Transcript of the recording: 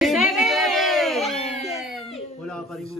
7! Wala pa rin.